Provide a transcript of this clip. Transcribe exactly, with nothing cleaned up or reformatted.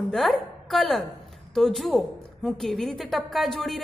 સુંદર colour. તો જુઓ, હું કેવી રીતે ટપકા જોડી.